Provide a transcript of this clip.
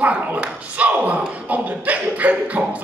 So on the day of Pentecost,